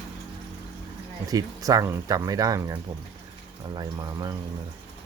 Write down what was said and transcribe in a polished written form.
บางทีสั่งจำไม่ได้เหมือนกันผม อะไรมามั่งไม่รู้